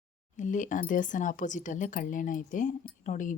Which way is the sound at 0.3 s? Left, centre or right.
Left.